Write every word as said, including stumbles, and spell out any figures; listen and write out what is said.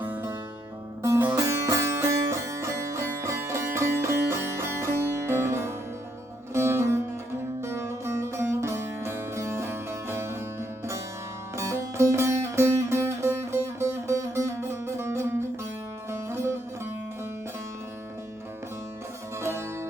(no speech)